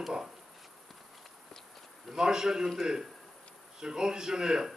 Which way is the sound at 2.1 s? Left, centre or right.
Centre.